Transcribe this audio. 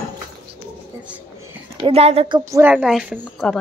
ये दादा का पुराना आईफोन का।